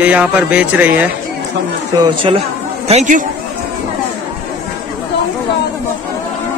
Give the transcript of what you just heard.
ये यहाँ पर बेच रही है। तो चलो, thank you.